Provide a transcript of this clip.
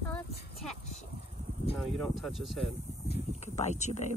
I want to touch it. No, you don't touch his head. Could bite you, babe.